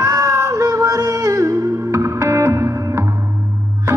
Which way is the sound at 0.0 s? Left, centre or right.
Right.